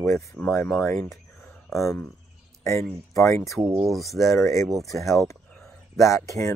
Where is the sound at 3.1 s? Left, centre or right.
Left.